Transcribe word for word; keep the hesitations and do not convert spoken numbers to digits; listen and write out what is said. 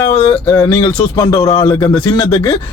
நீங்கள் சூஸ் பண்ற ஒரு ஆளுக்கு அந்த சின்னத்துக்கு.